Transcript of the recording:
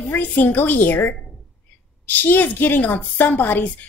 Every single year, she is getting on somebody's